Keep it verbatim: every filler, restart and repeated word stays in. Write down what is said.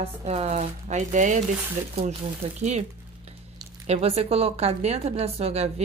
A, a ideia desse conjunto aqui é você colocar dentro da sua gaveta.